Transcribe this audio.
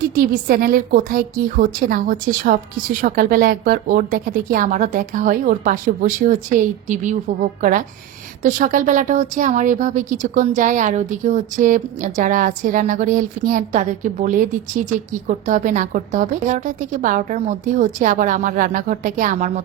TV চ্যানেলের কোথায় কি হচ্ছে না হচ্ছে সব কিছু সকালবেলা একবার ওর দেখা দেখি আমারও দেখা হয়, ওর পাশে বসে হচ্ছে এই টিভি উপভোগ করা। তো সকালবেলাটা হচ্ছে আমার এভাবে কিছুক্ষণ যায়। আর ওদিকে হচ্ছে যারা আছে রান্নাঘরে হেল্পিং হ্যান্ড, তাদেরকে বলে দিচ্ছি যে কি করতে হবে না করতে হবে। 11টা থেকে 12টার মধ্যে হচ্ছে আবার আমার রান্নাঘরটাকে আমার মতো।